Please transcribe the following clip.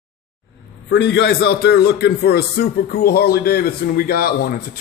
For any of you guys out there looking for a super cool Harley Davidson, we got one. It's a